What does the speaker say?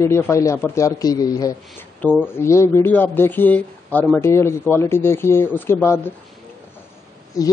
PDF file यहाँ पर तैयार की गई है। तो ये वीडियो आप देखिए और मटेरियल की क्वालिटी देखिए। उसके बाद ये।